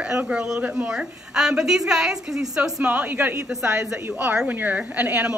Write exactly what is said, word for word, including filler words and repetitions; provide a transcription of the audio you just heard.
It'll grow a little bit more. Um, but these guys, because he's so small, you gotta eat the size that you are when you're an animal.